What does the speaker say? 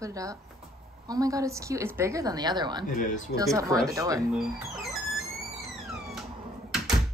Put it up. Oh my god, it's cute. It's bigger than the other one. It is. Fills up more of the door.